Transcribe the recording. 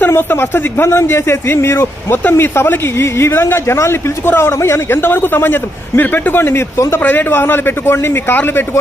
మొత్తం అష్టదిగ్బంధనం చేసేసి మీరు మొత్తం మీ సభలకి ఈ విధంగా జనాల్ని పిలుచుకురావడం ఎంతవరకు సమంజసం? మీరు పెట్టుకోండి, మీ సొంత ప్రైవేట్ వాహనాలు పెట్టుకోండి, మీ కార్లు పెట్టుకోండి.